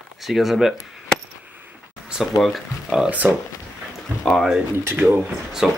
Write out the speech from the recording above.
See you guys in a bit. What's up, vlog? So I need to go. So